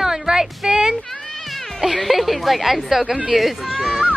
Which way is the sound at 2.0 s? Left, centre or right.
Centre.